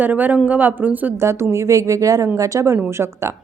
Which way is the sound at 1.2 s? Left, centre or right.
Right.